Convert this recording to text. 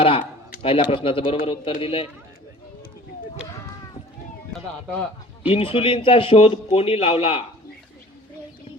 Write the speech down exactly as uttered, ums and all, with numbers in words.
पहिल्या प्रश्नाचं बरोबर उत्तर दिलंय. इन्सुलिनचा शोध कोणी लावला?